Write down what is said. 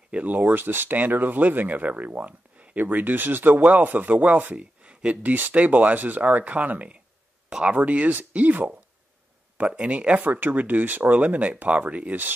It lowers the standard of living of everyone. It reduces the wealth of the wealthy. It destabilizes our economy. Poverty is evil. But any effort to reduce or eliminate poverty is